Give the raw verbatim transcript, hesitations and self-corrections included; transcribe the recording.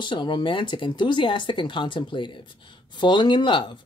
Romantic, enthusiastic, and contemplative. Falling in love.